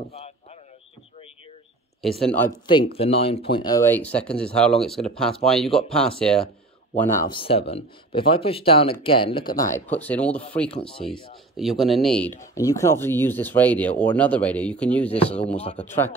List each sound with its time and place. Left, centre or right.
2.0 s speech: centre
2.6 s speech: centre
7.2 s speech: centre
10.7 s speech: centre
11.5 s speech: centre